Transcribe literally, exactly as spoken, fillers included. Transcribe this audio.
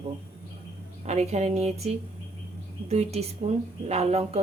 আর এখানে নিয়েছি দুই স্পুন লাল লঙ্কা।